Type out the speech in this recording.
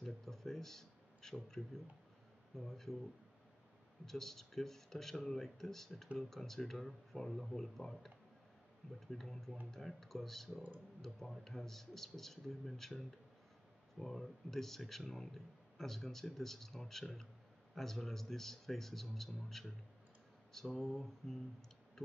Select the face, show preview. Now if you just give the shell like this, it will consider for the whole part, but we don't want that because the part has specifically mentioned for this section only. As you can see, this is not shelled, as well as this face is also not shelled. So to